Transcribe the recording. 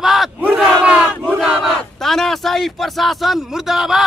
मुर्दाबाद मुर्दाबाद। तानाशाही प्रशासन मुर्दाबाद।